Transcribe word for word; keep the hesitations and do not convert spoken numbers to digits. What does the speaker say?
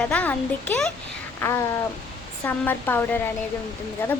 కదా, అందుకే summer powder అనేది ఉంటుంది కదా.